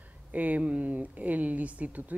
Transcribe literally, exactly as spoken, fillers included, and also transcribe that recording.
Eh, el Instituto.